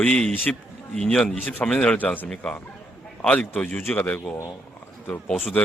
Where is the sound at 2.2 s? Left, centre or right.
Centre.